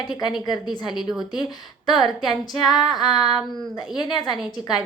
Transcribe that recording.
ठिकाणी गर्दी झालेली होती. तर त्यांच्या येण्या जाण्याची काय.